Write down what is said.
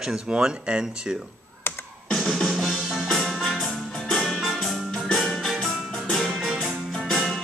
Sections 1 and 2.